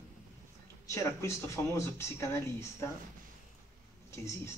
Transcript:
C'era questo famoso psicanalista che esiste.